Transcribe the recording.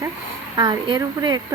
আর এর উপরে একটু।